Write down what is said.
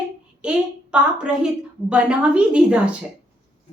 એ પાપ રહિત બનાવી દીધા છે.